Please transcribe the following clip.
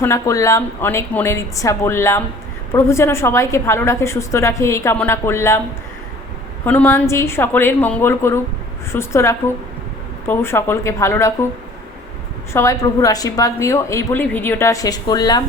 করলাম, অনেক মনের ইচ্ছা বললাম। প্রভু যেন সবাইকে ভালো রাখে, সুস্থ রাখে, এই কামনা করলাম। হনুমানজি সকলের মঙ্গল করুক, সুস্থ রাখুক, প্রভু সকলকে ভালো রাখুক। সবাই প্রভুর আশীর্বাদ নিও, এই বলে ভিডিওটা শেষ করলাম।